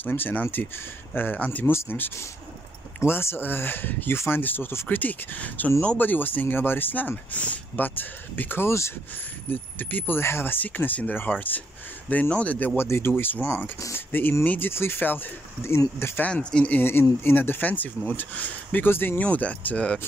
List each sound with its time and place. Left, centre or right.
0.0 s speech: left
1.9 s speech: left
4.8 s speech: left
8.6 s speech: left
9.5 s speech: left
10.2 s speech: left
12.7 s speech: left
14.7 s speech: left
15.6 s speech: left
16.5 s speech: left
17.2 s speech: left
18.9 s speech: left
19.1 s speech: left